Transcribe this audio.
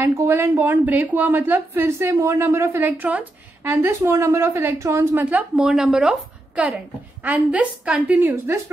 And covalent bond break हुआ मतलब फिर से more number of electrons, and this more number of electrons मतलब more number of current, and this continues, this.